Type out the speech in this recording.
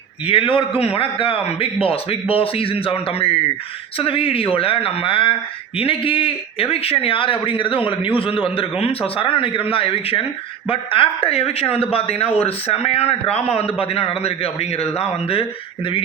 எல்லோருக்கும் வணக்கம். Bigg Boss season 7 Tamil. So இந்த வீடியோவில் நம்ம இன்னைக்கு எவிக்ஷன் யார் அப்படிங்கிறது உங்களுக்கு நியூஸ் வந்து வந்திருக்கும். ஸோ சரவணன் விக்ரம் தான் eviction. But after eviction வந்து பார்த்தீங்கன்னா ஒரு செமையான ட்ராமா வந்து பார்த்தீங்கன்னா நடந்திருக்கு அப்படிங்கிறது தான் வந்து இந்த வீடியோ.